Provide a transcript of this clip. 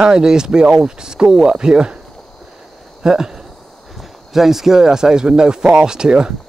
Apparently there used to be an old school up here. It ain't scary, I say, there's been no frost here.